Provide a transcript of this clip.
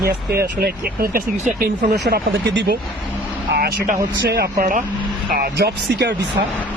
আজকে আসলে আপনাদের কাছে কিছু একটা ইনফরমেশন আপনাদেরকে দিব। সেটা হচ্ছে আপনারা job seeker visa.